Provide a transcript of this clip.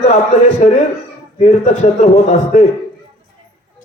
आपलं हे शरीर तीर्थक्षेत्र होत असते.